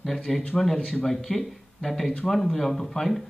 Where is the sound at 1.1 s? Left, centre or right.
Centre.